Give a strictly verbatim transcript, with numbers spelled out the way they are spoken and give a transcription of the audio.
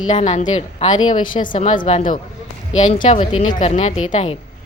जिल्हा नांदेड आर्यवैश्य समाज बांधव यांच्या वतीने करण्यात येत आहे.